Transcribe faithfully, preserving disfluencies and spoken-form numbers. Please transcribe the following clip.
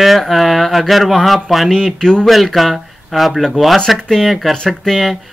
अगर वहाँ पानी ट्यूबवेल का आप लगवा सकते हैं, कर सकते हैं।